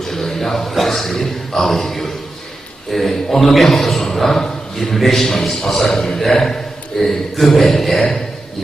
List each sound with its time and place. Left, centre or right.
0.0 s a man's voice: centre
4.4 s a sound: centre
4.9 s a man's voice: centre